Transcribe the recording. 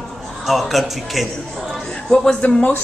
Our country, Kenya. What was the most